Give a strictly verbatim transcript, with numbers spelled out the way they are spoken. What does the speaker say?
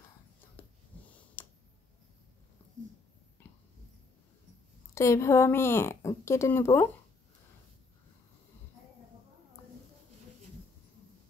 তো এইভাবে আমি কেটে নেব।